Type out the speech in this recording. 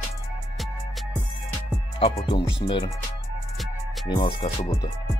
A potom už smer Rimavská Sobota.